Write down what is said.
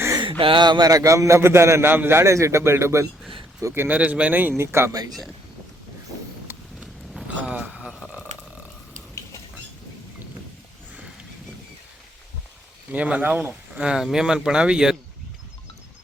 હા, અમારા ગામના બધાના નામ જાણે છે ડબલ ડબલ. તો કે નરેશભાઈ નહીં, નિકાભાઈ છે. હા હા. મહેમાન, હા, મહેમાન પણ આવી ગયા.